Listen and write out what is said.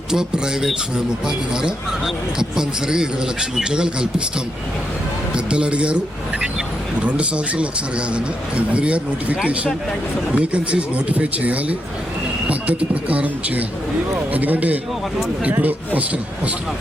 Private స్వయం ఉపాధి ద్వారా తప్పనిసరిగా 20 లక్షల ఉద్యోగాలు కల్పిస్తాం. పెద్దలు అడిగారు, 2 సంవత్సరాలు ఒకసారి కాదన్న, every year notification, vacancies notify చేయాలి, పద్ధతి ప్రకారం చేయాలి. ఎందుకంటే ఇప్పుడు వస్తున్నా.